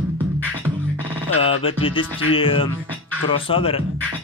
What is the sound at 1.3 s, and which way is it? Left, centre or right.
Speech, left.